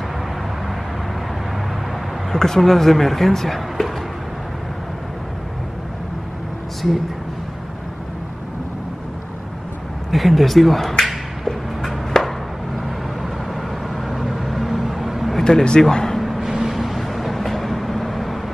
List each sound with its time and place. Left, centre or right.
2.3 s speech: centre
10.1 s a sound: centre
12.1 s chop: centre
14.0 s vehicle: centre
15.4 s speech: centre
16.2 s vehicle: centre